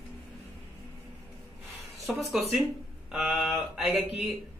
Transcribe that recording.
Suppose question आएगा कि।